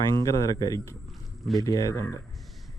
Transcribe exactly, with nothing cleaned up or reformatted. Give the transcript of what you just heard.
ഭയങ്കര തിരക്കായിരിക്കും ബലിയായതുകൊണ്ട്.